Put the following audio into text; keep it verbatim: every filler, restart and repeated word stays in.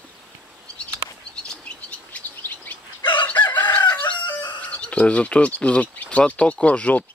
Той зато, за това толкова жълт.